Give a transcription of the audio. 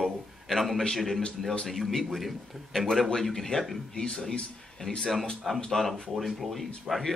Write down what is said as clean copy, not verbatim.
And I'm gonna make sure that Mr. Nelson, you meet with him, and whatever way you can help him. He said, I'm gonna start out with 40 employees right here.